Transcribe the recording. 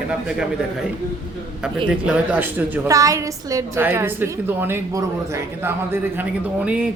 আপনাকে আমি দেখাই, আপনি দেখলে হয়তো আশ্চর্য হবেন। টাই রিসলেট। টাই রিসলেট কিন্তু অনেক বড় বড় থাকে, কিন্তু আমাদের এখানে কিন্তু অনেক।